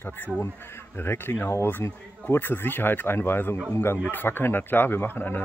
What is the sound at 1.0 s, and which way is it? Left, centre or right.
Speech, left.